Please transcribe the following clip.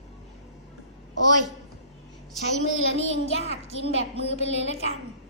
โอ้ย ใช้มือแล้วนี่ยังยากกินแบบมือไปเลยแล้วกัน